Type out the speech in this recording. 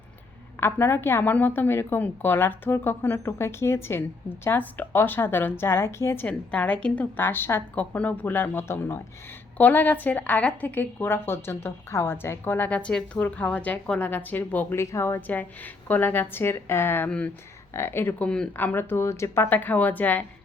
আপনারা কি আমার মতো এরকম কলার থোর কখনো টোকা খেয়েছেন? জাস্ট অসাধারণ। যারা খেয়েছেন তারা কিন্তু তার স্বাদ কখনো ভোলার মতন নয়। কলা গাছের আগা থেকে গোড়া পর্যন্ত খাওয়া যায়, কলা গাছের থোর খাওয়া যায়, কলা গাছের বগলি খাওয়া যায়, কলা গাছের এরকম আমরা তো যে পাতা খাওয়া যায়।